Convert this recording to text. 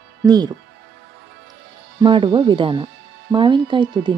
ನೀರು. ಮಾಡುವ ವಿಧಾನ: ಮಾವಿನಕಾಯಿ ತುದಿ.